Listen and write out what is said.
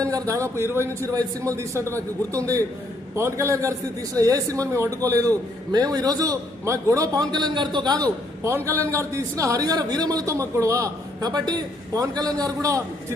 గారు దాదాపు 20 నుంచి 25 సినిమాలు తీసినట్టు నాకు గుర్తుంది. పవన్ కళ్యాణ్ గారు తీసిన ఏ సినిమాని మేము అడ్డుకోలేదు. మేము ఈరోజు మా గొడవ పవన్ కళ్యాణ్ గారితో కాదు, పవన్ కళ్యాణ్ గారు తీసిన హరిహర వీరమల్లుతో మాకు గొడవ. కాబట్టి పవన్ కళ్యాణ్ గారు కూడా.